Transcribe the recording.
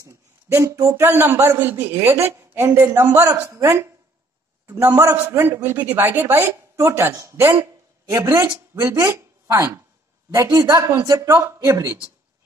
Then total number will be added and the number of student will be divided by total. Then average will be found. That is the concept of average.